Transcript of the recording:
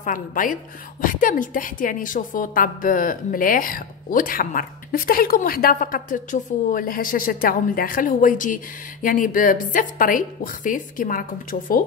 البيض، وحتى من التحت يعني شوفوا طاب مليح وتحمر. نفتح لكم وحده فقط تشوفوا الهشاشه تاعو من الداخل، هو يجي يعني بزاف طري وخفيف كيما راكم تشوفوا.